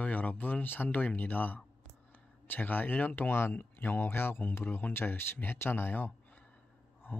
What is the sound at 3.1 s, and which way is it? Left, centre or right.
Speech, left.